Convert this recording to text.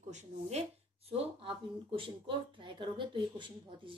Question होंगे। सो आप इन question को ट्राई करोगे तो ये क्वेश्चन बहुत ईजी।